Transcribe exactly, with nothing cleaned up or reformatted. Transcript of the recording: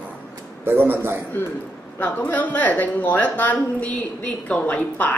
第二個問題。嗯，嗱咁樣咧，另外一單呢呢個禮拜。